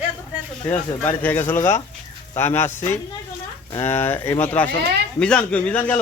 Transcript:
ঠিক আছে, বাড়ি থেকে গেছিলো গা। তা আমি আসছি, এইমাত্র আসলাম। মিজান কই? মিজান গেল।